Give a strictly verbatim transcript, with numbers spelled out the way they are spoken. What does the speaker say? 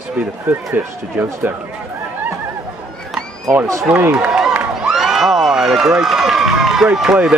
This will be the fifth pitch to Joe Stuckey. On a swing. All right, a great, great play there.